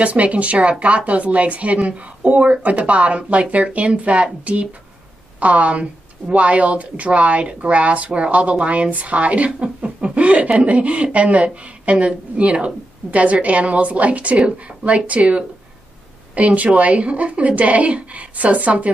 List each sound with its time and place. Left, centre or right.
0.0 s a woman's voice: right
9.8 s chuckle: right
10.6 s a woman's voice: right